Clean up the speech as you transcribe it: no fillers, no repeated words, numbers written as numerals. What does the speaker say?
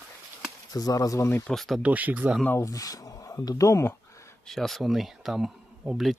Це зараз вони просто дощ їх загнав додому. Зараз вони там облетять.